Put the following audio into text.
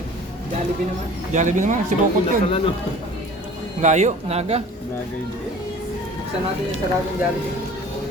Jollibee naman. Jollibee naman, si Bokot yun. Layo, Naga. Naga hindi. Buksan natin yung saradong Jollibee.